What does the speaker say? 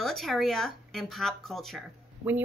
Militaria and pop culture. When you